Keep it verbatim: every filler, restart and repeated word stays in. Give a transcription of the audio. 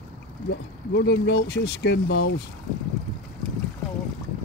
Rud and roach and skin balls. Oh.